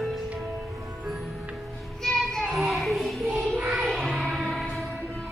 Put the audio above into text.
Everything I am.